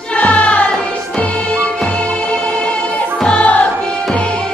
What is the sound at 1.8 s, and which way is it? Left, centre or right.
Music, left.